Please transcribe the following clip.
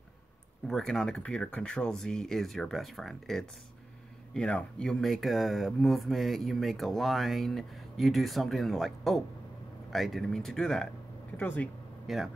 Working on a computer, Control Z is your best friend. It's, you know, you make a movement, you make a line, you do something like, oh, I didn't mean to do that. Control Z, you know.